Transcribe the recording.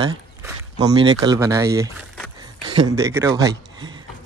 Mummy ने कल बनाया ये। देख रहे हो भाई।